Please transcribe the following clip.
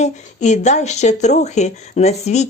І дай ще трохи на світі.